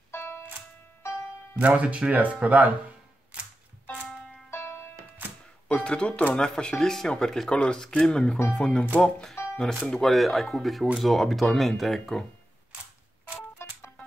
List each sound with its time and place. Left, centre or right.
0.1 s music: left
1.6 s speech: centre
4.5 s music: left
5.7 s speech: centre
13.4 s music: left